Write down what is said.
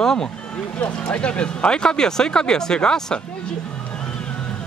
Vamos. Aí, cabeça. Aí, cabeça, aí, cabeça. Regaça.